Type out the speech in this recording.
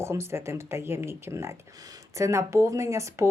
Святим в таємній кімнаті. Це наповнення.